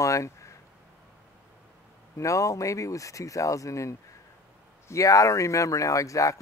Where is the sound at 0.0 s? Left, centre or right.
Left.